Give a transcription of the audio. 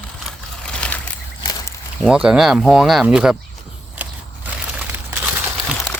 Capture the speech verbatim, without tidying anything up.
หัวก็งามหองามอยู่ครับ